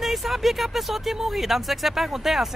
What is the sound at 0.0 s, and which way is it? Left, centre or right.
Speech, centre.